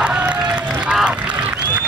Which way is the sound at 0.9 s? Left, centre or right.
Centre.